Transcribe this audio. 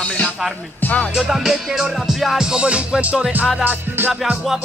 Amenazarme. Ah, yo también quiero rapear como en un cuento de hadas. Rapear guapo.